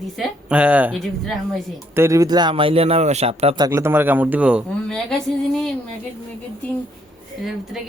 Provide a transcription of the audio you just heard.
দিছে। হ্যাঁ। এটার ভিতরে হামাইছে। তো এর ভিতরে হামাইলে না সাপ টাপ থাকলে তোমার কামড় দিব। মেঘ আছে যিনি মেঘের দিন এর ভিতরে।